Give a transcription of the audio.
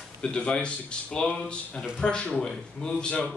The device explodes and a pressure wave moves out.